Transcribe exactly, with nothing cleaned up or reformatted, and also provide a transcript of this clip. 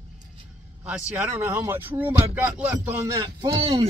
I see, I don't know how much room I've got left on that phone.